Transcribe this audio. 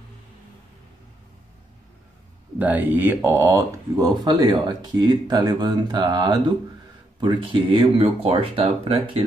Daí, ó, igual eu falei, ó, aqui tá levantado porque o meu corte tá pra aquele.